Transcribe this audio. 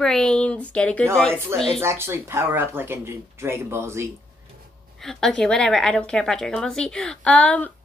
Brains, get a good night's sleep. It's actually power up like in Dragon Ball Z. Okay, whatever. I don't care about Dragon Ball Z.